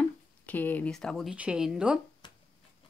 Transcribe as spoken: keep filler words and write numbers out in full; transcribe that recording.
che vi stavo dicendo.